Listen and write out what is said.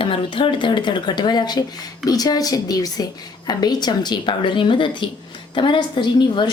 તમારું ધડ ધડ ધડ ઘટવા લાગશે. બીજા જ દિવસે આ 2 ચમચી પાવડરની મદદથી તમારા શરીરની.